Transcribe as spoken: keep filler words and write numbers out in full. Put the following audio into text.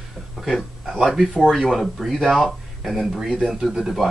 Okay, like before, you want to breathe out and then breathe in through the device.